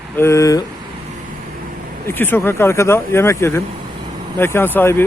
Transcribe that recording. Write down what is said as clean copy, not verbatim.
İki sokak arkada yemek yedim. Mekan sahibi.